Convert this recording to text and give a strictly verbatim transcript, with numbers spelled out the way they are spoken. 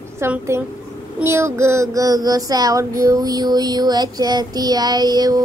Something new G G G sound U U U H T I U.